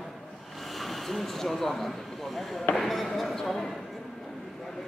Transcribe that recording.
只能只想让男的不到那个。